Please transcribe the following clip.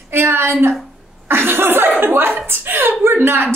And I was like, what? We're not